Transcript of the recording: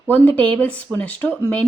1 table ಸ್ಪೂನಷ್ಟು.